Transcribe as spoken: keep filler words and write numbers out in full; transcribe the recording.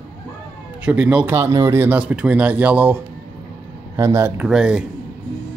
Should be no continuity, and that's between that yellow and that gray.